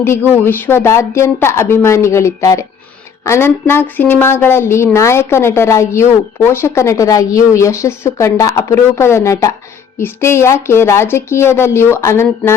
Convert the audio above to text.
ಇಂದಿಗೂ ವಿಶ್ವದಾದ್ಯಂತ ಅಭಿಮಾನಿಗಳಿದ್ದಾರೆ. ಅನಂತ್ನಾಗ್ ಸಿನಿಮಾಗಳಲ್ಲಿ ನಾಯಕ ನಟರಾಗಿಯೂ ಪೋಷಕ ನಟರಾಗಿಯೂ ಯಶಸ್ಸು ಕಂಡ ಅಪರೂಪದ ನಟ. ಇಷ್ಟೇ ಯಾಕೆ, ರಾಜಕೀಯದಲ್ಲಿಯೂ ಅನಂತ್ನಾಗ್.